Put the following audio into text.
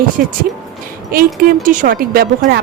এসেছি। এই ক্রিমটি সঠিক ব্যবহারে।